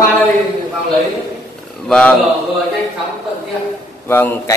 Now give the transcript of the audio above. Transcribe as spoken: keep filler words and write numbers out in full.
Qua đây vào lấy. Vâng. Vừa, vừa nhanh chóng thuận tiện. Vâng.